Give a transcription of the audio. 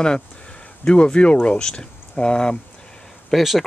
To do a veal roast. Basically,